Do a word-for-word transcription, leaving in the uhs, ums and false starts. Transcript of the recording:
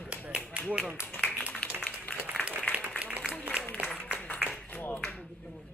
Вот он.